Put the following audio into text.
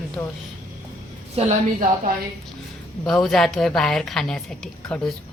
संतोष. चला, मी जात आहे. भाऊ जातोय बाहेर खाण्यासाठी, खडूस.